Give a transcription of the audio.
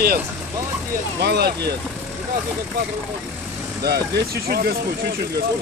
Молодец. Молодец. Показывай, как патруль может. Да, здесь чуть-чуть газку, чуть-чуть газку.